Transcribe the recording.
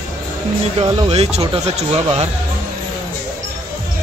निकालो भाई छोटा सा चूहा बाहर।